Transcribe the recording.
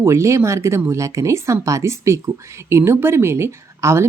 ಒಳ್ಳೆಯ ಮಾರ್ಗದ ಮೂಲಕನೇ ಸಂಪಾದಿಸಬೇಕು. ಇನ್ನೊಬ್ಬರ ಮೇಲೆ.